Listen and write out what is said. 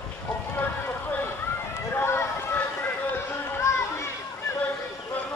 Op plek nummer 2. En dan kijken met 7 2.